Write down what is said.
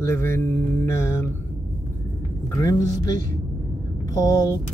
Live in Grimsby. Paul.